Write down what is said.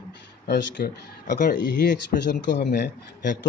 R square. अगर यही expression को हमें वेक्टर।